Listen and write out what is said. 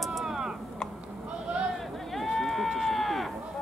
それでもしんどいっちゃしんどいよな。